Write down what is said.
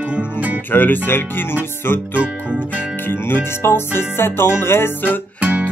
Qu'elle est celle qui nous saute au cou, qui nous dispense sa tendresse.